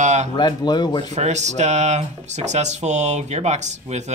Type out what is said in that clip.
Red, blue, which first successful gearbox with.